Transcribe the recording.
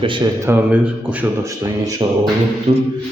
Qəşəng təmir, qoşa daşdan inşa olunubdur.